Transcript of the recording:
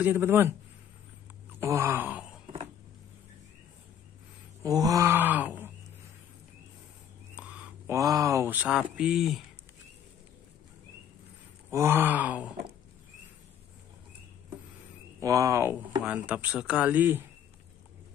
Teman-teman. Wow. Wow. Wow, sapi. Wow. Wow, mantap sekali.